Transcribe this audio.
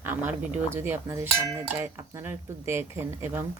আমার ভিডিও যদি আপনাদের সামনে যায়, আপনারাও একটু দেখেন এবং।